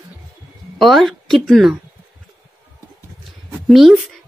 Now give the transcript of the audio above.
और कितना मीन्स।